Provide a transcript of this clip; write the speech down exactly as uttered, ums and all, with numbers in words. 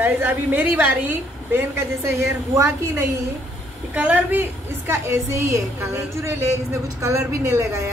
Guys अभी मेरी बारी, बहन का जैसा हेयर हुआ कि नहीं, कलर भी इसका ऐसे ही है, कलर नेचुरल है, इसने कुछ कलर भी नहीं लगाया।